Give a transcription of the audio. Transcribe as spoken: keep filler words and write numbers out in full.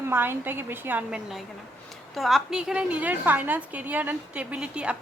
মাইন্ডটাকে বেশি আনবেন না এখানে। তো আপনি এখানে নিজের finance, career and stability.